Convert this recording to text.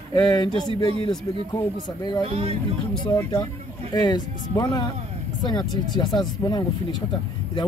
Into esiyibekile, sibeka iCoke, sabeka i-cream soda. Sibona sengathi asazi, sibona ngo-finish kodwa.